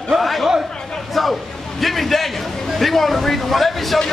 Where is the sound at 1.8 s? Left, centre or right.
Centre.